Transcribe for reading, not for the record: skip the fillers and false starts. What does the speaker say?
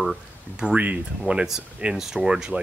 Breathe when it's in storage like